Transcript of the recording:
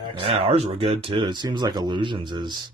Yeah, ours were good too. It seems like Illusions is.